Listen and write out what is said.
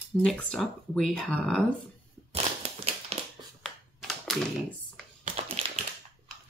Next up, we have these.